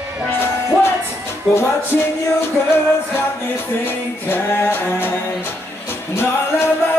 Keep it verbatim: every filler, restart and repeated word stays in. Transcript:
What? But watching you girls got me thinking. And all of my